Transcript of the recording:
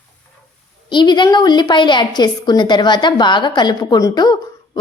ఈ విధంగా ఉల్లిపాయలు యాడ్ చేసుకున్న తర్వాత బాగా కలుపుకుంటూ.